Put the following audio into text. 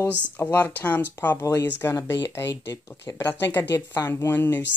A lot of times probably is going to be a duplicate, but I think I did find one new